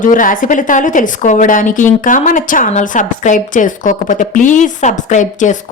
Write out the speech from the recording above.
రాశి ఫలితాలు తెలుసుకోవడానికి ఇంకా మన ఛానల్ సబ్స్క్రైబ్ చేసుకోకపోతే ప్లీజ్ సబ్స్క్రైబ్ చేసుకో.